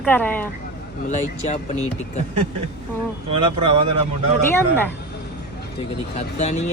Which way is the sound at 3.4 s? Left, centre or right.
Centre.